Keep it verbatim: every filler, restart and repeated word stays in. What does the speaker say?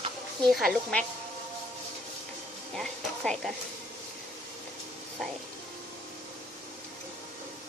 นี่ค่ะลูกแม็ก นะใส่กัน ใส่